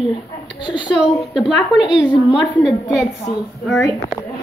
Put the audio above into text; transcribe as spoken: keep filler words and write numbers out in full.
So, so the black one is mud from the Dead Sea, all right?